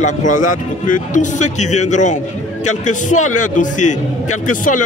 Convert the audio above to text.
La croisade pour que tous ceux qui viendront, quel que soit leur dossier, quel que soit leur